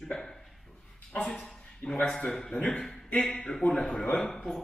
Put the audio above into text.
Super. Ensuite, il nous reste la nuque et le haut de la colonne pour